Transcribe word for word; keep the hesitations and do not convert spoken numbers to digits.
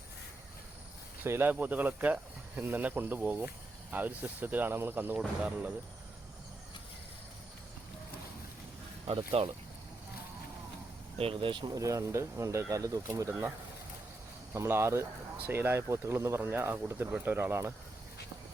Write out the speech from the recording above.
സെയിലായ പോത്തുകളൊക്കെ ഇന്ന് തന്നെ കൊണ്ടുപോകും. ആ ഒരു സിസ്റ്റത്തിലാണ് നമ്മൾ കന്ന് കൊടുക്കാറുള്ളത്. അടുത്ത ആൾ ഏകദേശം ഒരു രണ്ട് രണ്ടേകാല് തൂക്കം വരുന്ന, നമ്മൾ ആറ് സെയിലായ പോത്തുകളെന്ന് പറഞ്ഞാൽ ആ കൂട്ടത്തിൽപ്പെട്ട ഒരാളാണ്.